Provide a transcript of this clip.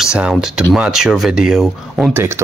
Sound to match your video on TikTok.